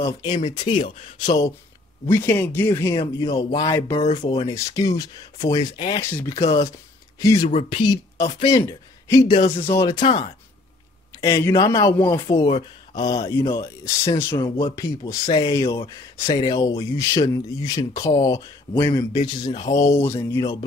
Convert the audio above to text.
Of Emmett Till. So we can't give him, you know, wide berth or an excuse for his actions because he's a repeat offender. He does this all the time. And, you know, I'm not one for, you know, censoring what people say or say that, oh, well, you shouldn't call women bitches and hoes and, you know,